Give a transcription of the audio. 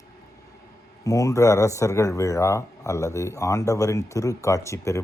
மூன்று அரசர்கள் விழா அல்லது ஆண்டவரின் திருக்காட்சி.